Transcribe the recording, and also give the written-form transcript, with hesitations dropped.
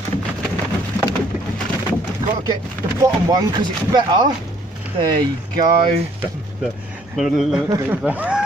Got to get the bottom one because it's better. There you go.